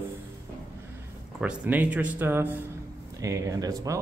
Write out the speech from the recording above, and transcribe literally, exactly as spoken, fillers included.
Of course, the nature stuff, and as well.